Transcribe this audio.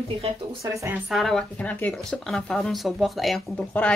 Qaybta ugu sareysa ayaan saaraa. Waa ka kanaalkayga cusub, anaa Faaduma soo booqda ayaan ku dul qoraya.